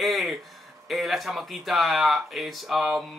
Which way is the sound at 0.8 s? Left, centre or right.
Centre.